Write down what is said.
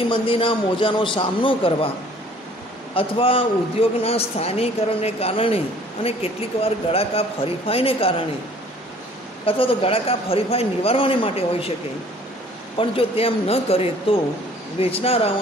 મંદીના મોજાનો સામનો કરવા અથવા ઉદ્યોગના સ્થાનીકરણને કારણે અને કેટલીક વાર ગળાકાપ હરીફાઈને કારણે અથવા તો ગળાકાપ હરીફાઈ નિવારવાને માટે હોઈ શકે. પણ જો તેમ ન કરે તો વેચનારાઓ.